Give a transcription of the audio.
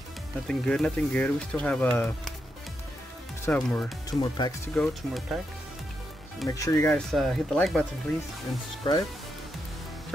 Nothing good, nothing good. We still have two more packs to go. Two more packs. Make sure you guys hit the like button, please, and subscribe.